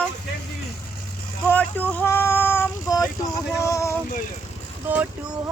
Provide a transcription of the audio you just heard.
Go to home, go to home, go to.